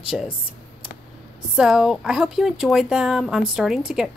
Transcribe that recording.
So I hope you enjoyed them. I'm starting to get